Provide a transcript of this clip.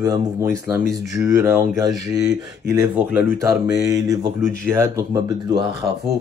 Un mouvement islamiste dur, engagé, il évoque la lutte armée, il évoque le djihad, donc ما بدلوها خافوا.